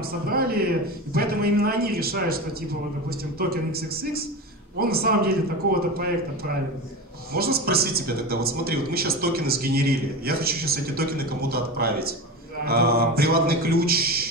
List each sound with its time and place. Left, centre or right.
0.3 s speech: right
7.3 s speech: right